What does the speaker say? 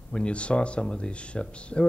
When you saw some of these ships?